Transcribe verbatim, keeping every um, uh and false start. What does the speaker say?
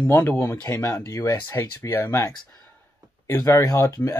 Wonder Woman came out in the U S, H B O Max, it was very hard to,